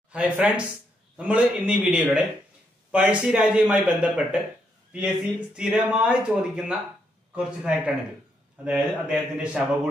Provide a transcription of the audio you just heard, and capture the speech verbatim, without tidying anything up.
Hi friends, നമ്മൾ ഇന്ന് ഈ വീഡിയോയിലൂടെ പഴശ്ശിരാജയുമായി ബന്ധപ്പെട്ട് P S C സ്ഥിരമായി ചോദിക്കുന്ന കുറച്ച് ഫാക്റ്റാണിത്. അതായത് അദ്ദേഹത്തിന്റെ ശവകുടീരം.